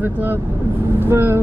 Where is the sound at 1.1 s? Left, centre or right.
Right.